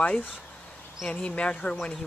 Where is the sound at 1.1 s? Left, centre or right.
Left.